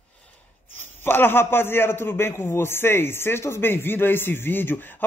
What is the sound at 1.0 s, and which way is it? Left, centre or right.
A man's voice, left.